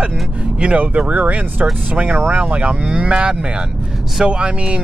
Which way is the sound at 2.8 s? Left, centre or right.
Right.